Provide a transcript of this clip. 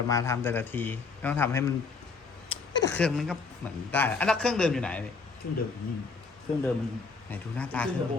มาทำแต่ละทีต้องทำให้มัน เอ้ยแต่เครื่องมันก็เหมือนได้อะแล้วเครื่องเดิมอยู่ไหนพี่ เครื่องเดิมอยู่นี่เครื่องเดิมมัน ไหนดูหน้าตาเครื่อง